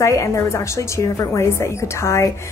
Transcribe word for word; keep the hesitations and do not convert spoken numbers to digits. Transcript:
And there was actually two different ways that you could tie.